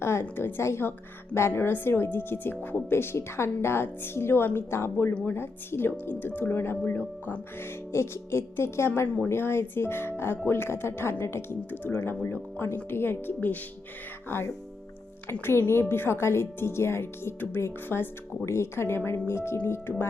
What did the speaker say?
তো যাই হোক, বেনারসের ওইদিকে যে খুব বেশি ঠান্ডা ছিল আমি তা বলবো না, ছিল কিন্তু তুলনামূলক কম। এর থেকে আমার মনে হয় যে কলকাতার ঠান্ডাটা কিন্তু তুলনামূলক অনেকটাই আর কি বেশি। আর ট্রেনে সকালের দিকে আর কি একটু ব্রেকফাস্ট করে এখানে আমার মেয়েকে নিয়ে একটু।